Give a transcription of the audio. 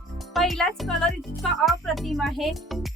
पहिलाच कलर इतका अप्रतिम आहे.